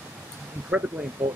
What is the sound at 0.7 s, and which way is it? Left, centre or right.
Speech, right.